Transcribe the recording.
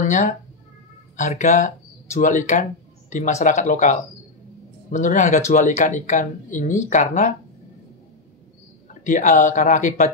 Harga jual ikan di masyarakat lokal. Menurunnya harga jual ikan-ikan ini karena akibat.